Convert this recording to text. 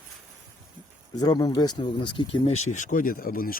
Зробимо висновок, наскільки миші шкодять або не шкодять.